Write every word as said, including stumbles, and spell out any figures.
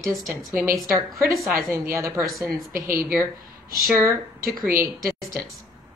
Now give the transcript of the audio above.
distance. We may start criticizing the other person's behavior, sure to create distance.